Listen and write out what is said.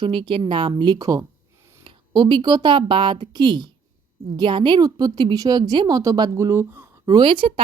দার্শনিকের নাম লিখো। অভিজ্ঞতাবাদ কি? জ্ঞানের উৎপত্তি বিষয়ক যে মতবাদগুলো রয়েছে।